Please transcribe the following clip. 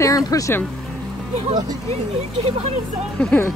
There and push him. No, he came on his own.